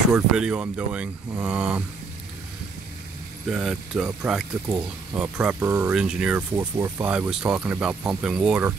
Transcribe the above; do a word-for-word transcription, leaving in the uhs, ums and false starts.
Short video I'm doing uh, that uh, practical uh, prepper or engineer four four five was talking about pumping water.